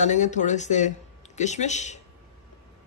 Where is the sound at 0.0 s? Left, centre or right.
Centre.